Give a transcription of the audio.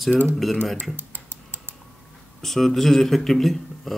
0, doesn't matter. So this is effectively